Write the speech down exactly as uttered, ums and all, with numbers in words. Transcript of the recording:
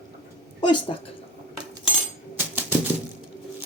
Ось так.